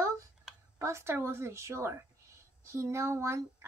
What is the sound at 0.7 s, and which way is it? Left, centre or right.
A woman's voice, right.